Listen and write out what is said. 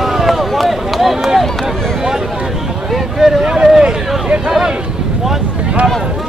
Bien, Jere, dale. Bien, Javi. Vamos.